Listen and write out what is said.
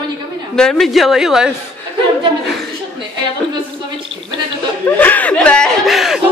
Ne, mi dělej lev. Tak nám dáme ty šatny a já tam vlezu z lavičky. Berete to? Ne.